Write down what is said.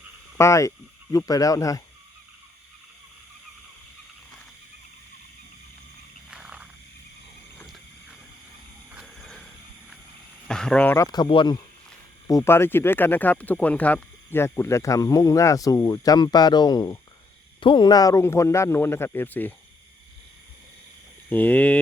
ป้ายยุบไปแล้วนะ รอรับขบวน ปู่ปาริจิตไว้กันนะครับ ทุกคนครับ แยกกุดและคำมุ่งหน้าสู่จำปาดง ทุ่งนารุงพลด้านโน้นนะครับ FC นี่